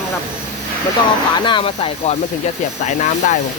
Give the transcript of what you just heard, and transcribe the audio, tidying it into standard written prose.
ครับ มันต้องเอาฝาหน้ามาใส่ก่อนมันถึงจะเสียบสายน้ำได้ผม